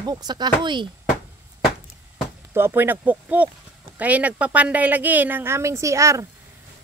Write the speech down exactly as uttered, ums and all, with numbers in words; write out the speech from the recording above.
Buk sa kahoy. Ito apoy nagpukpok. Kaya nagpapanday lagi ng aming C R.